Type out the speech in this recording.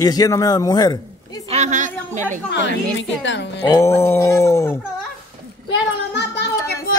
Y siendo medio mujer. Ajá, me quitaron. Oh. Pero lo más bajo que puedo.